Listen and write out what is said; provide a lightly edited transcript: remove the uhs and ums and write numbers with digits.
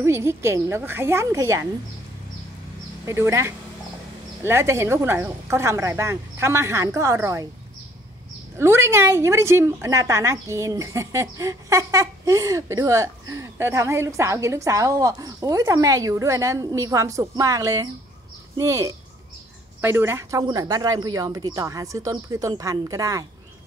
ผู้หญิงที่เก่งแล้วก็ขยันขยัน ไปดูนะ แล้วจะเห็นว่าคุณหน่อยเขาทำอะไรบ้างทำอาหารก็อร่อย รู้ได้ไง ยังไม่ได้ชิมหน้าตาน่ากิน ไปดูเถอะเธอทำให้ลูกสาวกินลูกสาวบอกอุ้ยถ้าแม่อยู่ด้วยนะ มีความสุขมากเลย นี่ ไปดูนะ ช่องคุณหน่อยบ้านไร่พยอมไปติดต่อหาซื้อต้นพืชต้นพันธุ์ก็ได้